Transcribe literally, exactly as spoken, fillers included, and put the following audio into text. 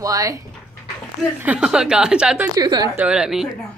Why? Oh gosh, I thought you were gonna throw it at me.